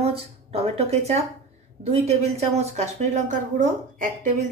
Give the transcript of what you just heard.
Tomato ketchup, 2 table চামচ কাশ্মীরি লঙ্কার গুঁড়ো, 1 টেবিল।